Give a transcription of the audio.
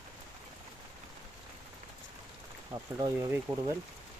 আপনারাও এইভাবেই করবেন।